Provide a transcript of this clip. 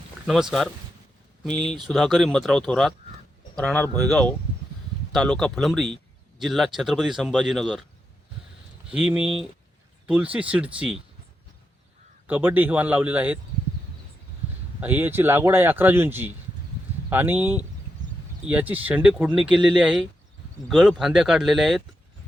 नमस्कार, मी सुधाकर हिम्मतराव थोरात, राहणार भोयगाव, तालुका फुलंब्री, जिल्हा छत्रपती संभाजीनगर. ही मी तुलसी सीडची कबड्डी हिवान लावलेलं आहेत. ही याची लागवड आहे 11 जूनची आणि याची शेंडे खोडणी केलेली आहे, गळ फांद्या काढलेल्या आहेत.